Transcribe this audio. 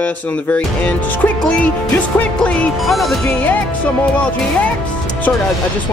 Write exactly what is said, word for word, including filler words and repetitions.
And on the very end, just quickly, just quickly, another G X, a Mawile G X. Sorry guys, I just